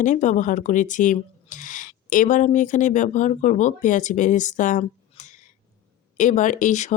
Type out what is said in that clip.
ব্যবহার করেছি। এবার আমি এখানে ব্যবহার করব পেঁয়াজ বেরেস্তা। এবার এই সব।